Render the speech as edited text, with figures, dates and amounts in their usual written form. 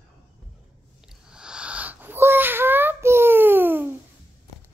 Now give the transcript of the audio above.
What happened?